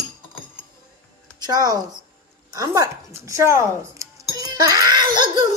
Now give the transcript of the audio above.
Charles. I'm about Charles. Look who.